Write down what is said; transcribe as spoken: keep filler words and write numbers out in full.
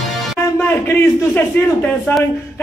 Más Cristo Cecil, ustedes saben.